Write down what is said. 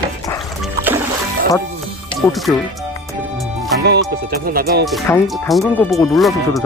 어떻게? 담가갖고 있어. 잠깐 나가갖고 있어. 담근 거 보고 놀라서 저도.